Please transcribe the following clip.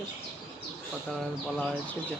কথা বলা হয়েছে যে।